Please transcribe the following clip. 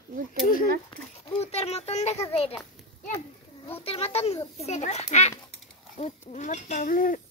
ভূতের মতন দেখা যায় এটা, ভূতের মতন হচ্ছে এটা। ভূতের মতন।